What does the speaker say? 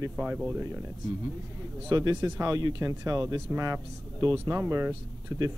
35 other units. So this is how you can tell this maps those numbers to different.